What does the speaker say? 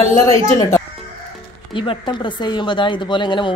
നല്ല റേറ്റ് ഉണ്ട് കേട്ടോ. ഈ ബട്ടൺ പ്രസ് ചെയ്യുമ്പോൾ ഇതാ ഇതുപോലെ ഇങ്ങനെ.